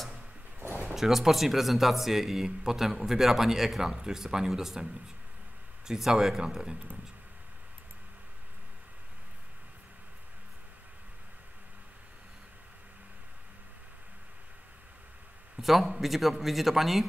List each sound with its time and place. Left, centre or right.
0.6 s a sound: right
0.9 s a man's voice: centre
5.9 s speech: centre
15.5 s a man's voice: centre